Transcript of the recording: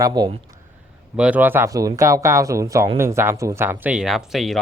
ครับผม เบอร์โทรศัพท์ 0990213034 นะครับ